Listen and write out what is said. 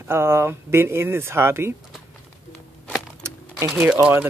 been in this hobby. And here are the